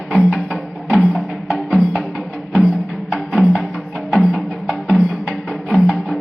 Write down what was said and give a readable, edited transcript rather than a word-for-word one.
(no speech)